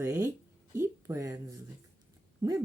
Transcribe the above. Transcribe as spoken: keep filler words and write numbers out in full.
Клей і пензлик. Ми